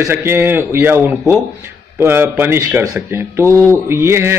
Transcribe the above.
सकें या उनको पनिश कर सकें। तो ये है।